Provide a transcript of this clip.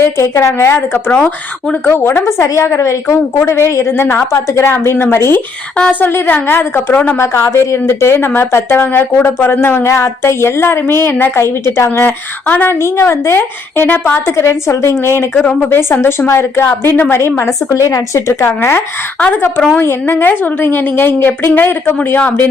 கேட்குறாங்க. அதுக்கப்புறம் உனக்கு உடம்பு சரியாகிற வரைக்கும் உன் கூடவே இருந்து நான் பாத்துக்கிறேன் அப்படின்ற மாதிரி சொல்லிடுறாங்க. அதுக்கப்புறம் நம்ம காவேரி இருந்துட்டு நம்ம பெத்தவங்க, கூட பிறந்தவங்க, அத்தை எல்லாருமே என்ன கைவிட்டுட்டாங்க. ஆனா நீங்க வந்து என்ன பாத்துக்கிறேன்னு சொல்றீங்களே, எனக்கு ரொம்பவே சந்தோஷமா இருக்கு அப்படின்ற மாதிரி மனசுக்குள்ளே நினைச்சிட்டு இருக்காங்க. அதுக்கப்புறம் என்னங்க சொல்றீங்க நீங்க, இங்க எப்படிங்க இருக்க முடியும் அப்படின்னு.